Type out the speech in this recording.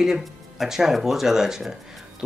लिए अच्छा है, बहुत ज़्यादा अच्छा है। तो।